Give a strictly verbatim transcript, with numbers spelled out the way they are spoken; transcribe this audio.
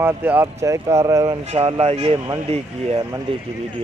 आप चेक कर रहे हो इंशाअल्लाह ये मंडी की है, मंडी की वीडियो।